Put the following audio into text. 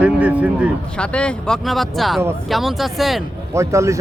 সিন্ধি সিন্ধি। সাথে বকনা বাচ্চা। বকনা বাচ্চা। কেমন চাচ্ছেন? 45।